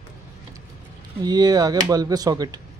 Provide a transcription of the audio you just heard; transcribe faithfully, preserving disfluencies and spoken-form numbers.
ये आ गया बल्ब के सॉकेट।